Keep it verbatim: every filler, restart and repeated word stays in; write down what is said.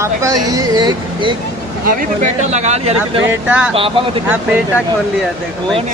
पापा ये एक एक अभी तो बेटा लगा लिया, लेकिन बेटा पापा को तो अब बेटा खोल लिया देखो।